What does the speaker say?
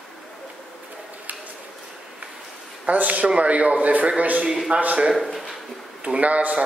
As summary of the frequency answer to NARS.